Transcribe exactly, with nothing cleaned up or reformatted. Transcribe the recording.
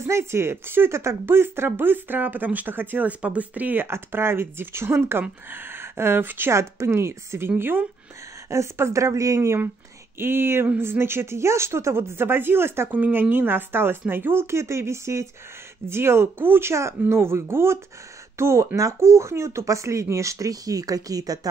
Знаете, все это так быстро, быстро, потому что хотелось побыстрее отправить девчонкам э, в чат «Пни свинью» э, с поздравлением. И, значит, я что-то вот завозилась, так у меня Нина осталась на елке этой висеть, дел куча, Новый год, то на кухню, то последние штрихи какие-то там.